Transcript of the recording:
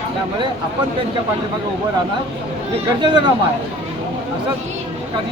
त्यामुळे आपण त्यांच्या पाठीमागे उभं राहणं हे गरजेचं काम आहे. असंच.